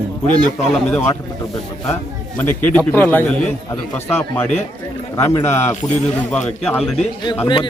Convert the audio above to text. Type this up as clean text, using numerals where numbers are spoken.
ಕುಡಿಯೋ ನೀರು ಪ್ರಾಬ್ಲಮ್ ಇದೆ, ವಾಟರ್ ಫಿಲ್ಟರ್ ಬೇಕು ಅಂತ. ಮೊನ್ನೆ ಕೆಡಿಪಿ ಅಲ್ಲಿ ಅದ್ರ ಪ್ರಸ್ತಾಪ ಮಾಡಿ ಗ್ರಾಮೀಣ ಕುಡಿಯುವ ನೀರು ವಿಭಾಗಕ್ಕೆ ಆಲ್ರೆಡಿ ಅನುಮೋದನೆ.